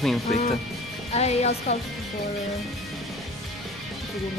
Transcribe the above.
Min skiten. Nej, jag ska alltid får gå.